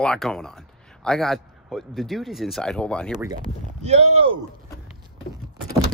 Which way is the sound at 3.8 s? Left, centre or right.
Right.